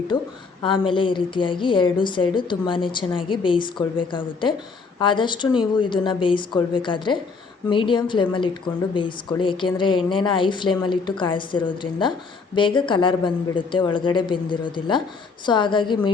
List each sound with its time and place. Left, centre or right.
0.6 s a woman's voice: centre